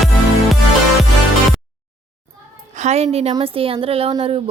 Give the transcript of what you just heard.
Hi అండి, నమస్తే. అందరూ ఎలా ఉన్నారు?